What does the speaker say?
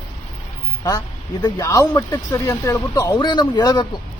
ಇದು ಯಾವ ಮಟ್ಟಕ್ಕೆ ಸರಿ ಅಂತ ಹೇಳ್ಬಿಟ್ಟು ಅವರೇ ನಮ್ಗೆ ಹೇಳಬೇಕು.